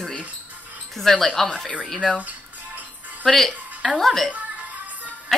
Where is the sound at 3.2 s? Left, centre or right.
Centre.